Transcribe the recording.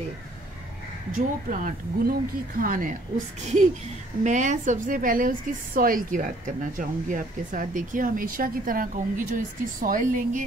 जो प्लांट गुणों की खान है उसकी मैं सबसे पहले उसकी सॉइल की बात करना चाहूँगी आपके साथ। देखिए, हमेशा की तरह कहूँगी, जो इसकी सॉइल लेंगे।